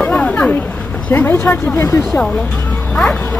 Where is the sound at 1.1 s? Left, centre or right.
Left.